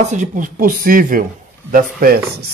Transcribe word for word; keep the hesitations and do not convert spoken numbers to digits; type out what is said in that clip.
De possível das peças.